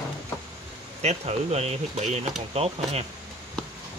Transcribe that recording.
Test thử coi thiết bị này nó còn tốt không ha.